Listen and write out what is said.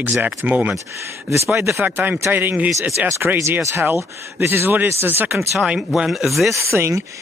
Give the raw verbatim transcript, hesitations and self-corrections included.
Exact moment. Despite the fact I'm tightening this, it's as crazy as hell. This is what is the second time when this thing.